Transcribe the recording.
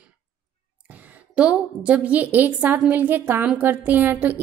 तो जब ये एक साथ मिलके काम करते हैं तो।